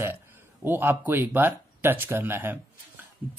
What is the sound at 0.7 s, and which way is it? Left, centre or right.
Speech, right.